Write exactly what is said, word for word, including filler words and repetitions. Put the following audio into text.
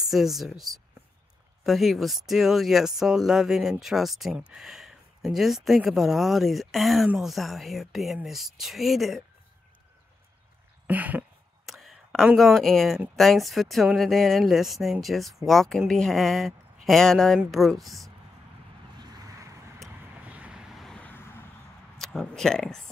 Scissors. But he was still yet so loving and trusting. And just think about all these animals out here being mistreated. I'm gonna end. Thanks for tuning in and listening. Just walking behind Hannah and Bruce. Okay.